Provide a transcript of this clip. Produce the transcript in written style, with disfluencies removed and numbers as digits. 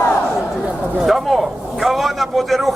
Тому колона буде рухатися.